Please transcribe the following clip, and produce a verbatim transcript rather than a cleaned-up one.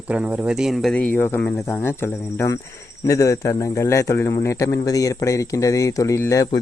சுக்கிரன் வருவது என்பது யோகம் என்று தாங்க சொல்ல வேண்டும். இந்த தருணங்களில் தொழில் முன்னேற்றம் என்பது ஏற்பட இருக்கின்றது. தொழிலில்.